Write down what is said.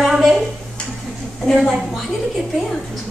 Around it. And they're like, why did it get banned?